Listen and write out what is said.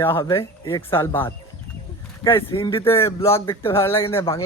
হবে এক সাল বাদ। গাইস, হিন্দিতে ব্লগ দেখতে ভালো লাগে না, বাংলা।